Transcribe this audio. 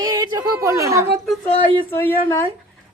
এর চোখেও পড়লো না। আমার তো সইয়া নাই।